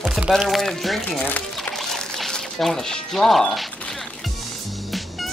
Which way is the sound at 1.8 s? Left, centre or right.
Centre.